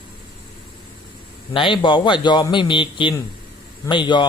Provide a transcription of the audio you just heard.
ไหนบอกว่ายอมไม่มีกิน ไม่ยอม